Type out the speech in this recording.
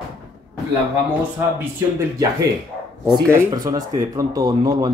La famosa visión del yagé. Sí, las personas que de pronto no lo han